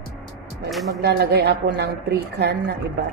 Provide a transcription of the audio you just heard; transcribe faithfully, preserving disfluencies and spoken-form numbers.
Bali, maglalagay ako ng three can na iba.